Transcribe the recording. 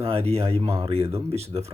നാരിയായി മാറിയതും വിശുദ്ധ.